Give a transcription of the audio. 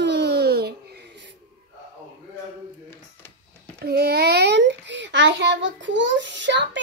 And I have a cool shopping.